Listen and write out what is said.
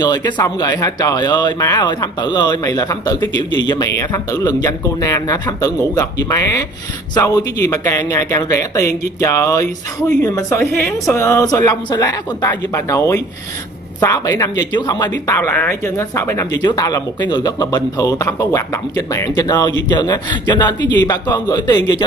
Người cái xong rồi hả, trời ơi má ơi, thám tử ơi, mày là thám tử cái kiểu gì vậy mẹ? Thám tử lừng danh Conan hả? Thám tử ngủ gật vậy má? Soi cái gì mà càng ngày càng rẻ tiền vậy trời? Soi mà soi hán, soi ơ, soi lông, soi lá của người ta vậy bà nội. 6-7 năm về trước không ai biết tao là ai hết trơn á. 6-7 năm về trước tao là một cái người rất là bình thường, tao không có hoạt động trên mạng trên ơ gì hết trơn á. Cho nên cái gì bà con gửi tiền về cho.